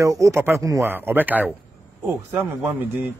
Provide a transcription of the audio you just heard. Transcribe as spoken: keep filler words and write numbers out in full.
Wo papa hunu a, ɔbɛkae wo? Oh, sɛ mebɔ me din.